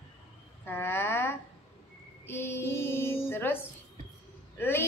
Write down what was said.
K I, terus li.